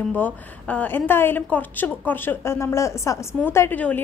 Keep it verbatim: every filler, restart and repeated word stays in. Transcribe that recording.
ചെയ്യുമ്പോൾ എന്തായാലും കുറച്ച് കുറച്ച് നമ്മൾ സ്മൂത്തായിട്ട് ജോലി.